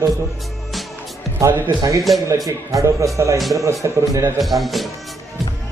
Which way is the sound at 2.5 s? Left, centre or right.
Right.